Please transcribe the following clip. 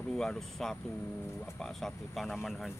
Perlu harus satu tanaman.